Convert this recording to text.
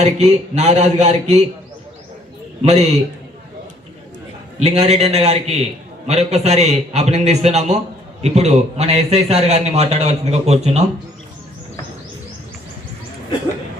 గారికి, నాగరాజు గారికి, మరి లింగారెడ్డి అన్న గారికి మరొకసారి అభినందిస్తున్నాము. ఇప్పుడు మన ఎస్ఐ సార్ గారిని మాట్లాడవలసిందిగా కోరుచున్నాం.